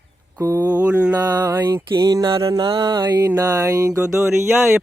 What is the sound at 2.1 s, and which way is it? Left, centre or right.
Mantra, right.